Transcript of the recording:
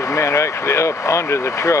Men are actually up under the truck.